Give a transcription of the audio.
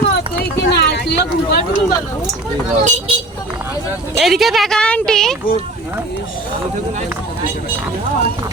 এদিকে তাকা আন্টি।